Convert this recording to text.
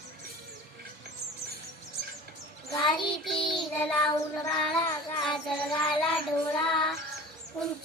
गाली तीन लावून बाळा, काजळ घाला डोळा. उंच.